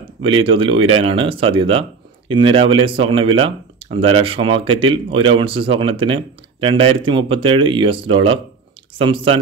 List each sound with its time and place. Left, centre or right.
0.2 s speech: right